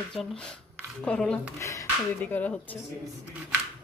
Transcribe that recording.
জন্য করলা রেডি করা হচ্ছে।